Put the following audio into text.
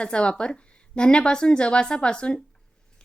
वापर धान्यापासून, जवासापासून.